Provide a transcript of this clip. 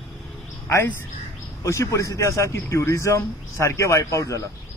आयज अशी परिस्थिती आसा की ट्युरिझम सारकें वायप आवट जाला.